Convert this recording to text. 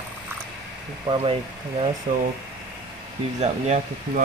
Tumpah air panas, so resultnya akan keluar.